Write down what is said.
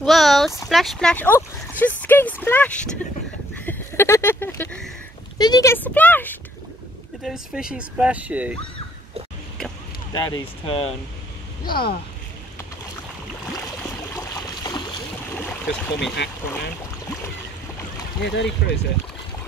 Whoa, splash, splash. Oh, she's getting splashed. Did you get splashed? Did those fishy splash you? Go. Daddy's turn. Yeah. Just call me Aquaman. Yeah, Daddy throws it.